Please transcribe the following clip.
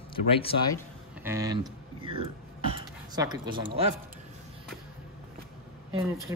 The right side, and your socket goes on the left. And it's going to